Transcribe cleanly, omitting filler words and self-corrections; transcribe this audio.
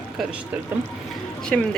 Karıştırdım. Şimdi